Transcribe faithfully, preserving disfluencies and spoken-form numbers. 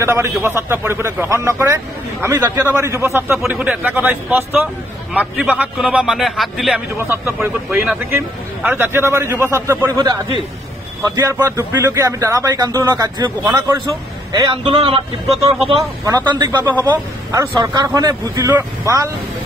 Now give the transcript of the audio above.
জাতীয়তাবাদী যুৱ ছাত্ৰ পৰিষদে গ্ৰহণ নকৰে। আমি জাতীয়তাবাদী যুৱ ছাত্ৰ পৰিষদে এটা কথা স্পষ্ট, মাতৃভাষাত কোনোবা মানুহে হাত দিলে আমি যুৱ ছাত্ৰ পৰিষদ বহি নাথাকিম। আৰু জাতীয়তাবাদী যুৱ ছাত্ৰ পৰিষদে আজি শদিয়াৰ পৰা ধুবুৰীলৈকে আমি ধাৰাবাহিক আন্দোলনৰ কাৰ্য ঘোষণা কৰিছো। এই আন্দোলন আমাৰ তীব্ৰতৰ হ'ব, গণতান্ত্ৰিকভাৱে হ'ব আৰু চৰকাৰখনে বুজিলেও ভাল।